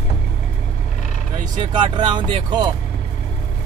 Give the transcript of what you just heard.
कैसे काट रहा हूँ देखो।